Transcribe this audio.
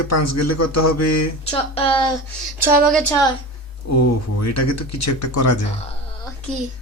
5 গেলে কত হবে? 6 ভাগে 6। ওহো, এটাকে তো কিছু একটা করা যায়। কি?